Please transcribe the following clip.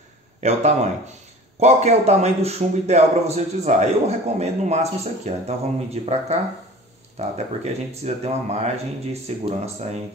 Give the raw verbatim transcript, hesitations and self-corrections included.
É o tamanho. Qual que é o tamanho do chumbo ideal para você utilizar? Eu recomendo no máximo isso aqui, ó. Então vamos medir para cá, tá? Até porque a gente precisa ter uma margem de segurança em